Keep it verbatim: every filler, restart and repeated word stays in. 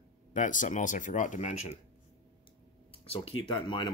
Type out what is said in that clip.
That's something else I forgot to mention. So keep that in mind.